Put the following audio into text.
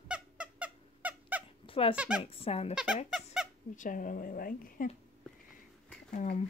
Plus makes sound effects, which I really like.